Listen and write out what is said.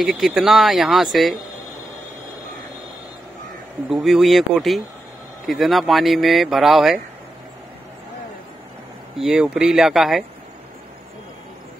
कि कितना यहाँ से डूबी हुई है कोठी, कितना पानी में भराव है। ये ऊपरी इलाका है।